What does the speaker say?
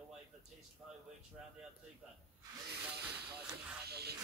Away for Test Po works round out deeper. Mini Miners fighting behind the lead.